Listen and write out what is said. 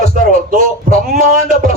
ಹೊರತು ಬ್ರಹ್ಮಾಂಡ.